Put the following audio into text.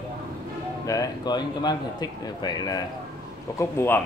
Đấy, có những các bác thì thích phải là có cốc bù ẩm.